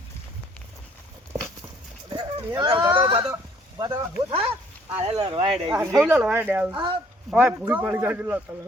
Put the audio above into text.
ઉભા થો, ઉભા થો, ઉભા થો. અરે લડવાય આ સૌ લડવાય ડે આવું. હવે ભૂલ પડી જાય પેલો.